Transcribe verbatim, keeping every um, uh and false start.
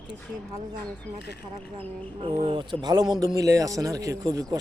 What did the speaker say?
সে ভালো জানে, সময়তে খারাপ জানে। ও আচ্ছা, ভালো মন্দ মিলে আছেন আর কি, খুবই কষ্ট।